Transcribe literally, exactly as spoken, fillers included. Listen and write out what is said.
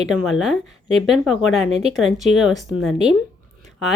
వేయటం వల్ల రిబ్బన్ పకోడా అనేది క్రంచీగా వస్తుందండి.